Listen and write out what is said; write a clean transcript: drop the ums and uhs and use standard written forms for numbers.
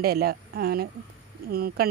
ഇല അങ്ങനെ.